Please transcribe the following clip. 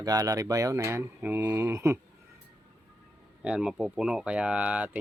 Gallery ba yun? Ayan, yung ayan, mapupuno kaya.